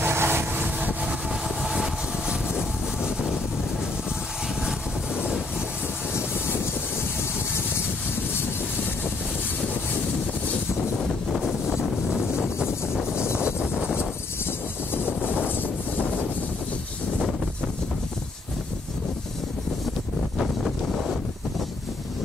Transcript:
(no speech)